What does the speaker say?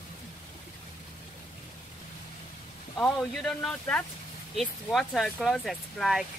Oh, you don't know that? It's water closet like.